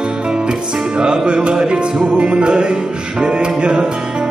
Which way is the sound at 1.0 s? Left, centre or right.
Right.